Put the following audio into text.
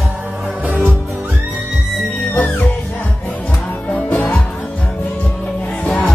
Se você já vem a tocar na minha.